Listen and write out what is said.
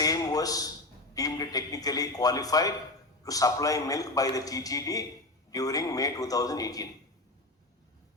Same was deemed technically qualified to supply milk by the TTD during May 2018.